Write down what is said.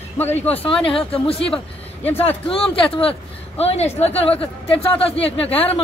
مگر یہِ گوٚو سانہِ حقہٕ مُصیٖبت۔ ییٚمہِ ساتہٕ کٲم تہِ اَتھ وٲژ، أنۍ اَسہِ لٔکٕر ؤکٕر، تَمہِ ساتہٕ حظ نِیَکھ مےٚ گرٕ منٛز۔